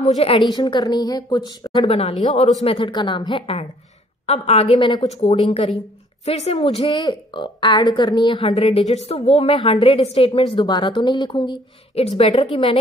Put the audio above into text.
मुझे एडिशन करनी है, कुछ मेथड बना लिया और उस मेथड का नाम है ऐड। अब आगे मैंने कुछ कोडिंग करी, फिर से मुझे ऐड करनी है 100 डिजिट्स, तो वो मैं 100 स्टेटमेंट्स दोबारा तो नहीं लिखूंगी। It's better कि मैंने